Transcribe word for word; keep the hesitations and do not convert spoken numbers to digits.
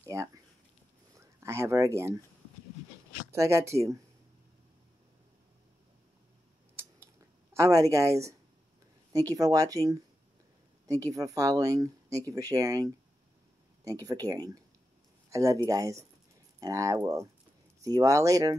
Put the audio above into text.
Yeah. I have her again. So I got two. Alrighty, guys. Thank you for watching. Thank you for following. Thank you for sharing. Thank you for caring. I love you guys. And I will see you all later.